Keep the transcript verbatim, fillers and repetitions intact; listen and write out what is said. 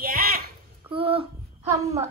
Ku hamma.